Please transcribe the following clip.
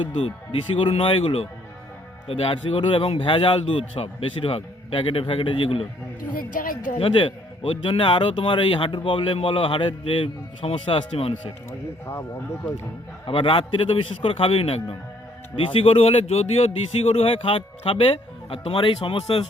দুধ, দেশি গরু নয় এগুলো, তো জার্সি গরু এবং ভেজাল দুধ সব বেশিরভাগ প্যাকেটে ফ্যাকেটে যেগুলো, দুধের জায়গায় জল। ঠিক আছে? ওর জন্য আরও তোমার এই হাঁটুর প্রবলেম বলো, হাড়ের যে সমস্যা আসছে মানুষের। অনেকদিন খাওয়া বন্ধ করেছি। আবার রাত্রিরে তো বিশেষ করে খাবেই না একদম। দেশি গরু হলে, যদিও দেশি গরু হয় খাবে, আর তোমার এই সমস্যা।